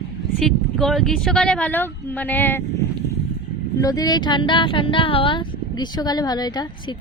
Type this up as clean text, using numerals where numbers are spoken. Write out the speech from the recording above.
শীত গ্রীষ্মকালে ভালো, মানে নদীর এই ঠান্ডা ঠান্ডা হাওয়া গ্রীষ্মকালে ভালো এটা শীত।